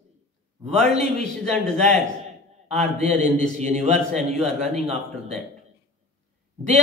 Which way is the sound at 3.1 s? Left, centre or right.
Right.